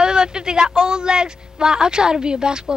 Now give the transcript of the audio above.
I'm 50, got old legs, but I'll try to be a basketball.